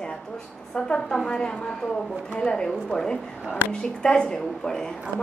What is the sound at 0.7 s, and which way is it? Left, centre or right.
A woman's voice, centre.